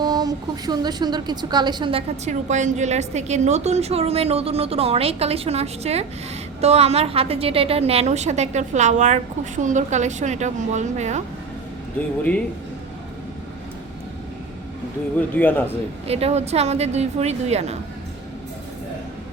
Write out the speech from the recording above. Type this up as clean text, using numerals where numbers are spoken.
খুব সুন্দর সুন্দর কিছু কালেকশন দেখাচ্ছি রূপায়ণ জুয়েলার্স থেকে। নতুন শোরুমে নতুন নতুন অনেক কালেকশন আসছে। তো আমার হাতে যেটা, এটা ন্যানোর সাথে একটা ফ্লাওয়ার, খুব সুন্দর কালেকশন। এটা বলেন ভাইয়া। 2 ভরি, 2 ভরি 2 আনা আছে। এটা হচ্ছে আমাদের 2 ভরি 2 আনা।